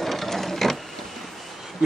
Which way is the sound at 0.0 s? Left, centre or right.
Centre.